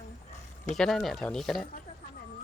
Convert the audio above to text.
นี่ก็ได้เนี่ย แถวนี้ก็ได้ เขาจะทำแบบนี้